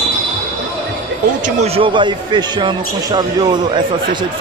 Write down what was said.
Último jogo aí, fechando com chave de ouro essa sexta de